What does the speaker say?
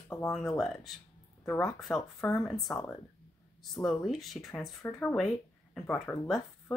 along the ledge. The rock felt firm and solid. Slowly, she transferred her weight and brought her left foot.